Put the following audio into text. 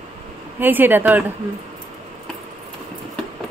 ହେଇ ସେଇଟା ତଳଟା।